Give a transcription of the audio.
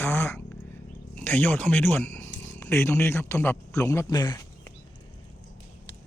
แต่ยอดเขาไม่ด้วน ดีตรงนี้ครับสำหรับหลงลับแล